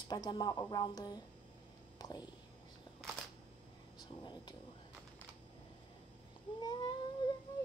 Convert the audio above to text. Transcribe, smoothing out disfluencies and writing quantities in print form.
Spread them out around the plate. So I'm gonna do.